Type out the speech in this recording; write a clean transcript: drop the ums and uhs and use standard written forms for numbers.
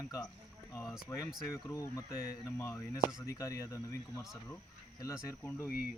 ಸ್ವಯಂ ಸೇವಕರು ಮತ್ತು ನಮ್ಮ NSS ಅಧಿಕಾರಿಯಾದ ನವೀನ್ ಕುಮಾರ್ ಸರ್ರು ಎಲ್ಲ ಸೇರಿಕೊಂಡು ಈ.